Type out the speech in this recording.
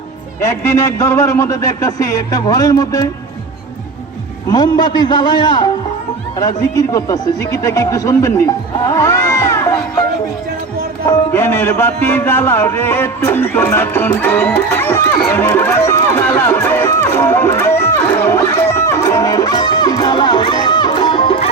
একদিন এক দরবারের মধ্যে দেখতেছি একটা ঘরের মধ্যে মোমবাতি জ্বালায়া এরা জিকির করতেছে। জিকিরটা কি একটু শুনবেন নি? জ্ঞানের বাতি জ্বালাও রে টুনটুনা টুনটুন, জ্ঞানের বাতি জ্বালাও রে টুনটুনা টুনটুন, জ্ঞানের বাতি জ্বালাও রে।